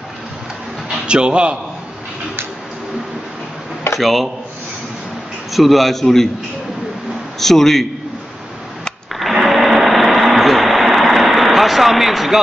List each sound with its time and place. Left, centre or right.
1.0 s a man's voice: centre
4.0 s a man's voice: centre
5.5 s a man's voice: centre
7.3 s a man's voice: centre
9.1 s a sound: centre